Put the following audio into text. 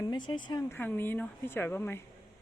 มันไม่ใช่ช่างทางนี้เนาะพี่จ๋อยว่าไหม?